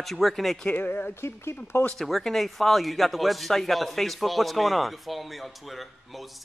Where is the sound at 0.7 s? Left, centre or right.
Left.